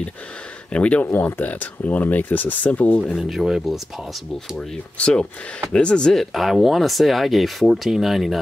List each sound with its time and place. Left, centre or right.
0.7 s speech: left
1.0 s speech: left
3.2 s speech: centre
4.9 s speech: centre
6.1 s speech: centre